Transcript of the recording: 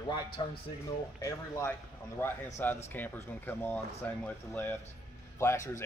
Right turn signal, every light on the right hand side of this camper is going to come on, same with the left. Flashers.